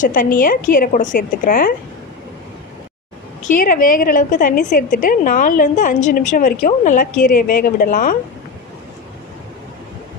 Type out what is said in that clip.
தண்ணியை கீரை கூட சேர்த்துக்கிறேன். கீரை வேகிற அளவுக்கு தண்ணி சேர்த்துட்டு 4லேருந்து 5 நிமிஷம் வரைக்கும் நல்லா கீரையை வேக விடலாம்.